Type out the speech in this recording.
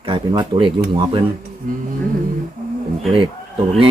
กลายเป็นว่าตัวเลขอยู่หัวเพิ่น เป็นตัวเลขตัวใหญ่